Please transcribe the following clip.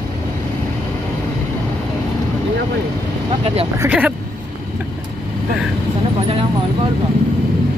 Ini apa ini? Paket ya? Paket. Di sana banyak yang mahal-mahal, Bang.